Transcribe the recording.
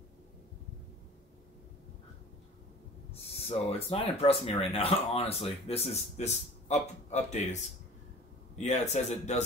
So it's not impressing me right now, honestly. This update is, yeah, it says it does.